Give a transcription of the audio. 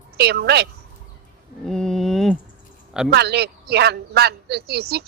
เต็มเลย อืมอัน บ้านเลขที่หันบ้านเลขที่